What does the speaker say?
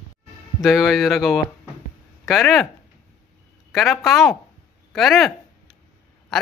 देखो गाइस जरा कौवा कर कर अब कहाँ हो कर।